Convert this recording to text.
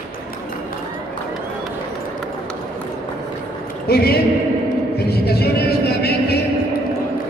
Muy bien, felicitaciones nuevamente.